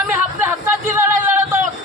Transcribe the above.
आम्ही आपल्या हक्काची लढाई लढत आहोत.